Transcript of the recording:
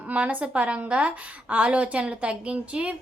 మనసు పరంగా ఆలోచనలు తగ్గించి.